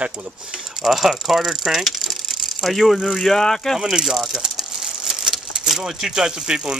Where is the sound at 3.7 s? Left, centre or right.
Centre.